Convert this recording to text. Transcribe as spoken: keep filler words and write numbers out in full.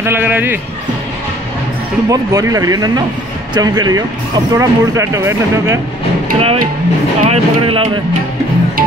ऐसा लग रहा है जी? तो बहुत गोरी लग रही है नन्ना, चमक रही हो। अब थोड़ा मूड सेट हो गया नन्ना का। चला भाई, आज पकड़ के लाओ।